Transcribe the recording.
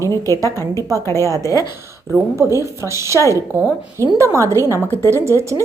அப்படின்னு கேட்டால் கண்டிப்பாக கிடையாது. ரொம்பவே ஃப்ரெஷ்ஷாக இருக்கும். இந்த மாதிரி நமக்கு தெரிஞ்ச சின்ன